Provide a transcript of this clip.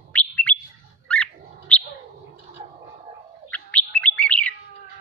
(no speech)